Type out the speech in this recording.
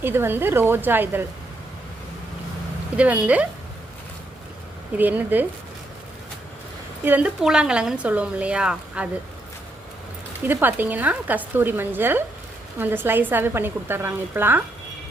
இது வந்து ரோஜா இதழ். இது வந்து இது என்னது? இது வந்து பூலாங்கிழங்குன்னு சொல்லுவோம் இல்லையா, அது. இது பார்த்தீங்கன்னா கஸ்தூரி மஞ்சள், அந்த ஸ்லைஸாகவே பண்ணி கொடுத்துட்றாங்க இப்போலாம்.